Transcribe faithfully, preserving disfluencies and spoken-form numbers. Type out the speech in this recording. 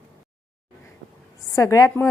सगळ्यात.